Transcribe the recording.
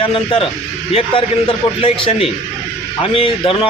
त्यानंतर 1 तारखेनंतर कुठल्याही क्षणी आम्ही धरणं.